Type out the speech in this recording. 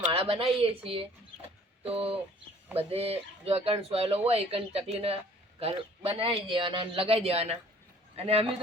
માળા બનાવીએ છીએ. તો બધે જો કણ સોયલો હોય એ કણ ચકલીના ઘર બનાવી દેવાના અને લગાવી દેવાના. અને અમે તો.